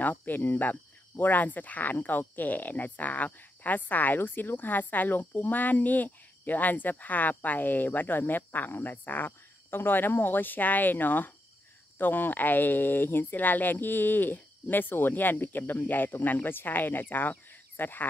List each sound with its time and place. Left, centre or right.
0.0 s speech: left